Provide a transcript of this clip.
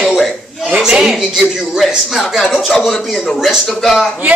Away. Amen. So he can give you rest. Now, God, don't y'all want to be in the rest of God?